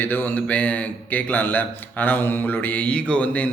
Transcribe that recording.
ஏதோ வந்து கேட்கலாம்ல, ஆனால் உங்களுடைய ஈகோ வந்து.